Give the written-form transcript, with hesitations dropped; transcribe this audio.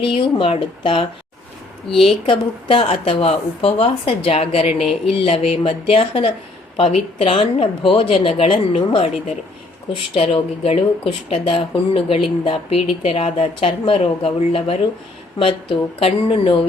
ಮಾಡುತ್ತಾ ಏಕಭುಕ್ತ ಅಥವಾ ಉಪವಾಸ ಜಾಗರಣೆ ಇಲ್ಲವೇ ಮಧ್ಯಾಹ್ನ ಪವಿತ್ರಾನ್ನ ಭೋಜನಗಳನ್ನು ಮಾಡಿದರು. ಕುಷ್ಠರೋಗಿಗಳು, ಕುಷ್ಠದ ಹುಣ್ಣುಗಳಿಂದ ಪೀಡಿತರಾದ ಚರ್ಮರೋಗವುಳ್ಳವರು ಮತ್ತು ಕಣ್ಣು.